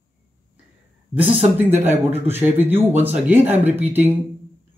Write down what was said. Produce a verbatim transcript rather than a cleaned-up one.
This is something that I wanted to share with you. Once again, I'm repeating.